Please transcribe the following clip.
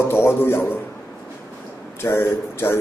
朵都有咯，就係。